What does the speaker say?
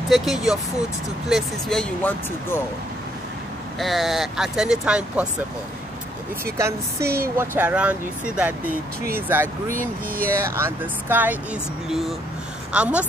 Taking your foot to places where you want to go at any time possible. If you can see, watch around, you see that the trees are green here and the sky is blue. And most